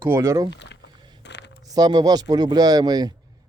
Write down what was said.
Кольору. Саме ваш полюбляємий.